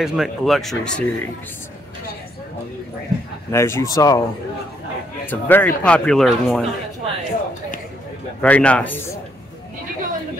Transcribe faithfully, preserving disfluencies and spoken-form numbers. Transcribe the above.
Seismic Luxury Series. And as you saw, it's a very popular one. Very nice.